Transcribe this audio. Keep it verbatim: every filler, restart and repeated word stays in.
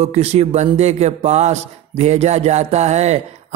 किसी बंदे के पास भेजा जाता है।